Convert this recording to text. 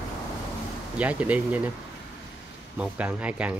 Giá trên yên nha anh em. Một càng hai càng.